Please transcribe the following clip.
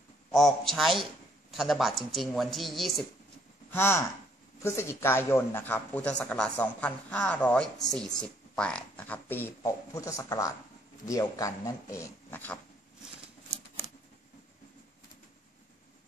ออกใช้ธนบัตรจริงๆวันที่ 25 พฤศจิกายนนะครับพุทธศักราช 2548 นะครับปีพุทธศักราชเดียวกันนั่นเองนะครับ